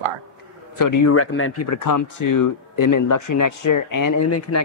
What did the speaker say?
Bar. So do you recommend people to come to Inman Luxury next year and Inman Connect?